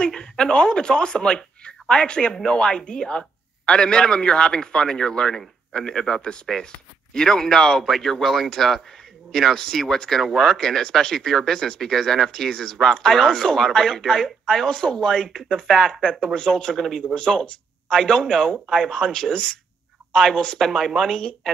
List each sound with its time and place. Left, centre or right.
0.0 s a man's voice: left
10.2 s speech: centre
10.8 s speech: centre
14.7 s a man's voice: left
20.6 s speech: centre